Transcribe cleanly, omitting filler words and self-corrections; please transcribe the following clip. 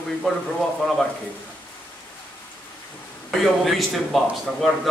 Mi voglio provare a fare una barchetta. Io avevo visto e basta, guardavo.